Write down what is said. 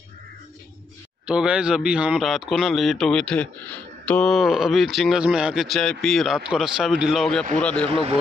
तो गाइस अभी हम रात को ना लेट हो गए थे, तो अभी चिंगस में आके चाय पी। रात को रस्सा भी ढीला हो गया पूरा, देख लो।